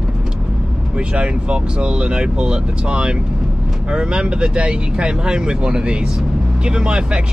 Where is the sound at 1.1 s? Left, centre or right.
Right.